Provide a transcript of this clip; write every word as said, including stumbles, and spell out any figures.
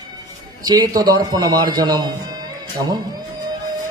চেত দর্পণ মার্জনম, কেমন?